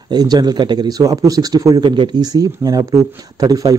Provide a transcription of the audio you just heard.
in general category. So up to 64 you can get EC, and up to 35